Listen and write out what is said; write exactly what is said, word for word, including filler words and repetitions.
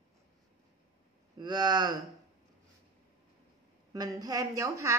G. Mình thêm dấu thanh.